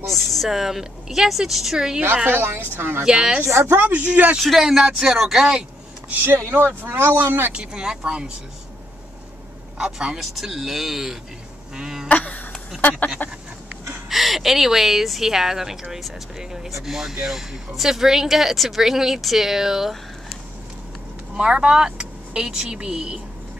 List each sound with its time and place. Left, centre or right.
0.1 s speech: centre
2.2 s speech: right
3.0 s speech: centre
3.7 s speech: right
4.4 s speech: centre
6.3 s speech: right
7.5 s speech: centre
9.8 s speech: centre
11.7 s a sound: centre
12.1 s a sound: left
12.8 s speech: left
14.0 s speech: centre
21.4 s speech: centre